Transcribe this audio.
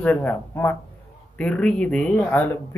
சரிங்க அம்மா தெரியுது. அதில்.